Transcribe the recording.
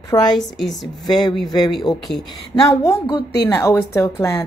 Price is very, very okay. Now, one good thing I always tell clients.